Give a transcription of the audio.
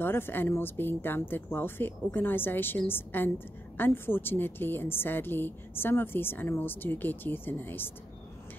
Lot of animals being dumped at welfare organizations, and unfortunately and sadly, some of these animals do get euthanized.